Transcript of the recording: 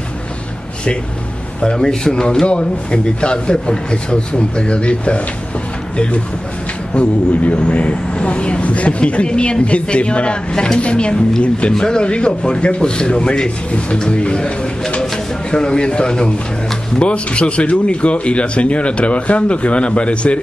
Sí, para mí es un honor invitarte porque sos un periodista de lujo para nosotros. Uy, Dios mío. La gente miente, señora. La gente miente. Miente más. Yo lo digo porque pues se lo merece que se lo diga. Yo no miento nunca. Vos sos el único y la señora trabajando que van a aparecer.